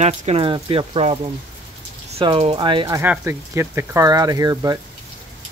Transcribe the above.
That's gonna be a problem. So I have to get the car out of here, but.